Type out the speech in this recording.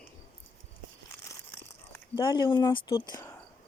Далі у нас тут.